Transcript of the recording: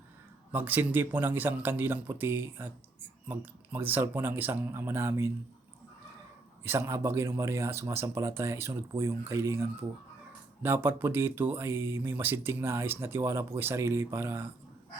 Magsindi po ng isang kandilang puti at magdasal po ng isang Ama Namin, isang Aba Ginoong Maria, sumasampalataya, isunod po yung kailingan po. Dapat po dito ay may masinting nais na tiwala po kay sarili para.